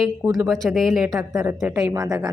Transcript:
ಕೂದಲು ಬಚ್ಚೋದೇ ಲೇಟ್ ಆಗ್ತಾ ಇರುತ್ತೆ ಟೈಮ್ ಆದಾಗ.